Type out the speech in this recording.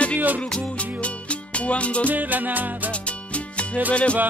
De orgullo cuando de la nada se ve levantar.